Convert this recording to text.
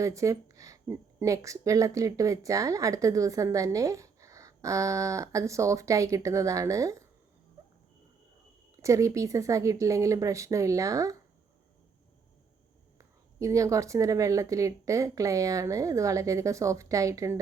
വെച്ചാൽ അടുത്ത ദിവസം തന്നെ അത് സോഫ്റ്റായി കിട്ടുന്നതാണ്. ചെറിയ പീസസ് ആക്കിയിട്ടില്ലെങ്കിലും പ്രശ്നമില്ല. ഇത് ഞാൻ കുറച്ച് നേരം വെള്ളത്തിലിട്ട് ക്ലേ ആണ്. ഇത് വളരെയധികം സോഫ്റ്റ് ആയിട്ടുണ്ട്.